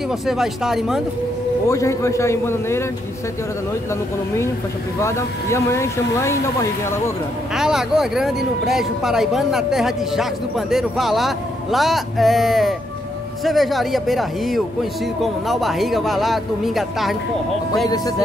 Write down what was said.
Você vai estar animando? Hoje a gente vai estar em Bananeiras, de 7 horas da noite, lá no condomínio, festa privada. E amanhã estamos lá em Nova Barriga, em Alagoa Grande. Alagoa Grande, no Brejo Paraibano, na terra de Jacques do Pandeiro. Vá lá, lá é Cervejaria Beira Rio, conhecido como Nau Barriga. Vá lá, domingo à tarde, forró.